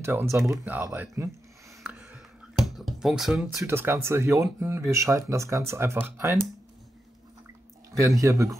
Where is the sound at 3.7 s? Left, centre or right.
Right.